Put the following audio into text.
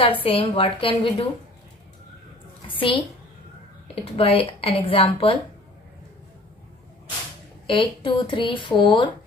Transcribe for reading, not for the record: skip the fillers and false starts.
Are same, what can we do? See it by an example. 8 2 3 4.